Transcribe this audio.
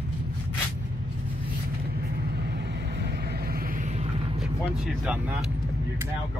Once you've done that, you've now got